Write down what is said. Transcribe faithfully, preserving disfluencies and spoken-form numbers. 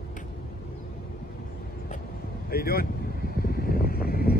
How you doing?